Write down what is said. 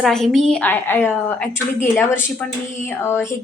आहे. मी ॲक्च्युली गेल्या वर्षी पण मी हे.